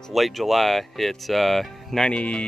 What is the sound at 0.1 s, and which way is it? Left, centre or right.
Speech, centre.